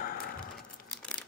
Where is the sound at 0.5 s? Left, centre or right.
Centre.